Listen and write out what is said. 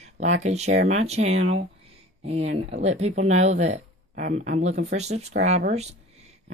Like and share my channel and let people know that I'm looking for subscribers.